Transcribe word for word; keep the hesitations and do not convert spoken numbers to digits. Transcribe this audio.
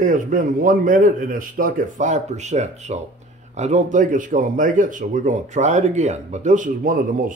It's been one minute and it's stuck at five percent, so I don't think it's gonna make it, so we're gonna try it again. But this is one of the most